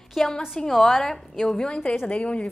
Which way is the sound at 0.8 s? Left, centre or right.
Centre.